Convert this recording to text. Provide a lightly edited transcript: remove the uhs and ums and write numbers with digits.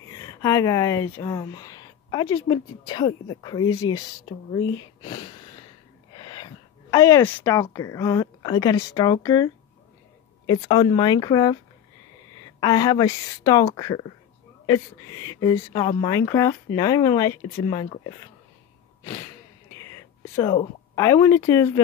Hi guys, I just want to tell you the craziest story. I got a stalker, huh? I got a stalker. It's on Minecraft. I have a stalker. It's on Minecraft, not in real life, it's in Minecraft. So, I went into this